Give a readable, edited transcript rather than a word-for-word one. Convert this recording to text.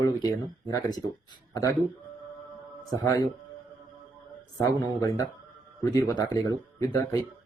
ಪಾಲ್ಗೊಳ್ಳುವಿಕೆಯನ್ನು ನಿರಾಕರಿಸಿತು. ಆದಾಗ್ಯೂ, ಸಾವುನೋವುಗಳಿಂದ ಉಳಿದಿರುವ ದಾಖಲೆಗಳು ಯುದ್ಧ.